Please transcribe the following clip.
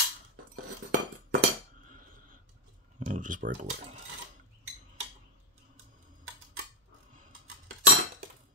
It'll just break away.